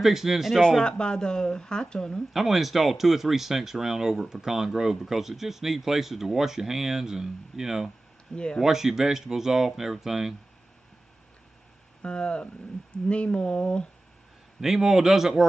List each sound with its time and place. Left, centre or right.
0.0 s speech: centre
0.6 s speech: centre
2.3 s speech: centre
8.3 s speech: centre
8.6 s speech: centre
12.0 s speech: left
14.6 s speech: centre